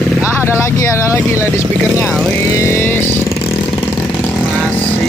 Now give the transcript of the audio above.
Ah, ada lagi lady speakernya. Wis. Masih.